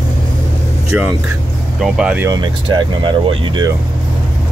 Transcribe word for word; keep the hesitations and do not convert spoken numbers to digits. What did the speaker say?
Junk. Don't buy the Omix Tech no matter what you do.